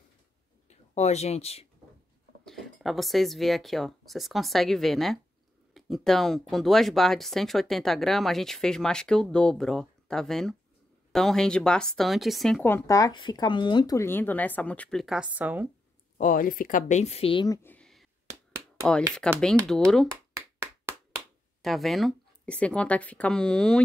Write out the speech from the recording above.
Ó, gente, pra vocês verem aqui, ó. Vocês conseguem ver, né? Então, com duas barras de 180 gramas, a gente fez mais que o dobro, ó. Tá vendo? Então, rende bastante, sem contar que fica muito lindo, né? Essa multiplicação. Ó, ele fica bem firme. Ó, ele fica bem duro. Tá vendo? E sem contar que fica muito